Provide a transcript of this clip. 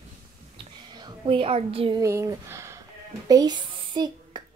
We are doing basic.